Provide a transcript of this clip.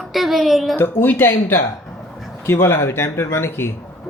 তো ওই টাইমটা কি বলা হয়? টাইমটার মানে কি?